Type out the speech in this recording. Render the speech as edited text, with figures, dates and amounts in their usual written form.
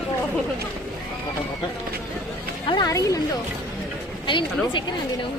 അവിടെ ആരെങ്കിലും ഉണ്ടോ? I mean, ചെക്കൻ കണ്ടിനോ?